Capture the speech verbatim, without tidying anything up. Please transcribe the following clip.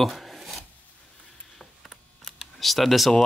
Stud this a little.